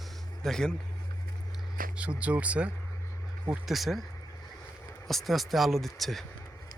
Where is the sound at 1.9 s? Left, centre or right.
Centre.